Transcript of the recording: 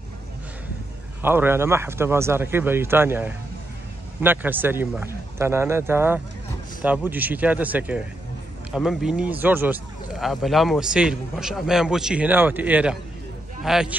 هاوڕێیان ئەمە هەفتە بازاڕەکەی بەریتانیایە، نەک هەر سەری مار، تەنانەت تابوتیشی تیا دەسەکەوێ. ئەمەم بینی زۆر زۆر بەلامەوە سەیر بوو، باش ئەمەیان بۆچی هێناوەتە ئێرە؟ ئایا؟